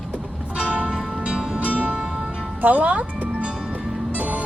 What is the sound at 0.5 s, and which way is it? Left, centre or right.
Music, right.